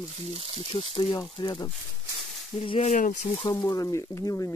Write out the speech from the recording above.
Сгнил. Ну что стоял рядом? Нельзя рядом с мухоморами гнилыми.